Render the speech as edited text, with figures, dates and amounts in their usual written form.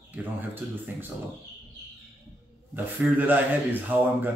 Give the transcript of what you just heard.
You don't have to do things alone. The fear that I had is how I'm going.